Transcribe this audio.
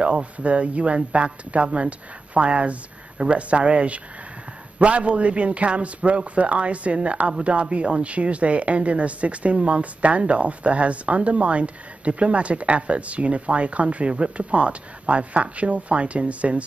Of the UN-backed government, Fayez Sarraj. Rival Libyan camps broke the ice in Abu Dhabi on Tuesday, ending a 16-month standoff that has undermined diplomatic efforts to unify a country ripped apart by factional fighting since